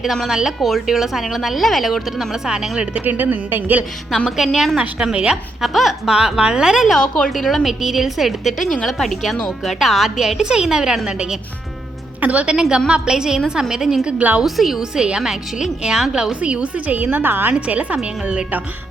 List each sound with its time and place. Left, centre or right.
0.0 s a woman's voice: centre
3.0 s speech: right
4.5 s a woman's voice: centre
4.8 s a woman's voice: centre
5.6 s a woman's voice: centre
6.8 s a woman's voice: centre
12.2 s a woman's voice: right
14.4 s a woman's voice: centre; by 17.5 s right
17.5 s speech: right